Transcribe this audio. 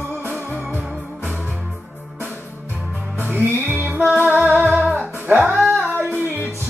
今あいつ。